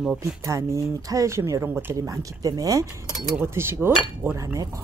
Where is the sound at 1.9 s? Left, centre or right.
Right.